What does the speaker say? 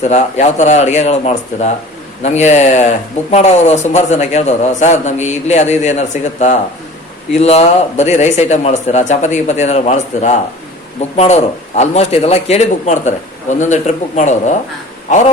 ಯಾವ ಥರ ಅಡುಗೆಗಳು ಮಾಡಿಸ್ತೀರಾ? ನಮಗೆ ಬುಕ್ ಮಾಡೋರು ಸುಮಾರು ಜನ ಕೇಳಿದವರು, ಸರ್ ನಮಗೆ ಇಡ್ಲಿ ಅದು ಇದು ಏನಾರು ಸಿಗುತ್ತಾ, ಇಲ್ಲ ಬರೀ ರೈಸ್ ಐಟಮ್ ಮಾಡಿಸ್ತೀರಾ, ಚಪಾತಿ ಗಿಪಾತಿ ಏನಾರು ಮಾಡಿಸ್ತೀರಾ? ಬುಕ್ ಮಾಡೋರು ಆಲ್ಮೋಸ್ಟ್ ಇದೆಲ್ಲ ಕೇಳಿ ಬುಕ್ ಮಾಡ್ತಾರೆ. ಒಂದೊಂದು ಟ್ರಿಪ್ ಬುಕ್ ಮಾಡೋರು. ಅವರ.